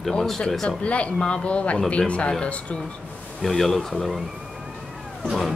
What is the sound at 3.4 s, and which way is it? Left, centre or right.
Speech, centre.